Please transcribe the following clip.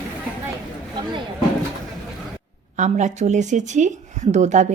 আমরা চলে এসেছি।